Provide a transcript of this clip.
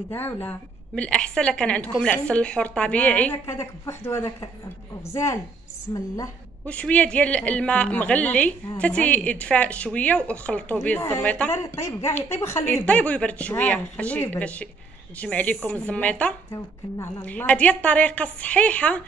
ولا من الأحسن كان عندكم العسل الحر طبيعي. هذاك بوحدو، هذاك غزال. بسم الله. وشوية ديال الماء مغلي حتى تيدفى شوية وخلطوا به الزميطه. يقدر يطيب كاع، يطيب وخليه يطيب ويبرد شوية باش تجمع لكم الزميطه. توكلنا على الله. هذه هي الطريقة الصحيحة.